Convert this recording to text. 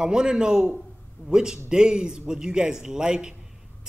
I want to know which days would you guys like.